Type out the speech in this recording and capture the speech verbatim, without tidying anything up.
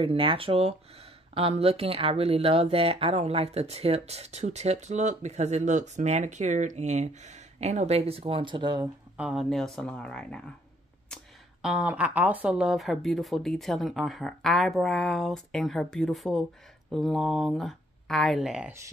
Natural um, looking. I really love that. I don't like the tipped, too tipped look because it looks manicured and ain't no babies going to the uh, nail salon right now. Um, I also love her beautiful detailing on her eyebrows and her beautiful long eyelashes.